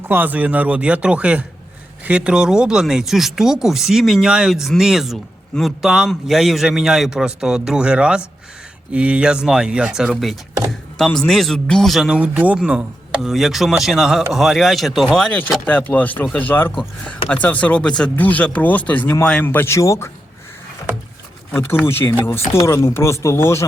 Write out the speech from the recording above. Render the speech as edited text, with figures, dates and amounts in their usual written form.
Показую, народ, я трохи хитро роблений. Цю штуку всі міняють знизу. Ну там я її вже міняю просто другий раз. І я знаю, як це робити. Там знизу дуже неудобно. Якщо машина гаряча, то гаряче, тепло, аж трохи жарко. А це все робиться дуже просто. Знімаємо бачок, откручуємо його в сторону, просто ложимо.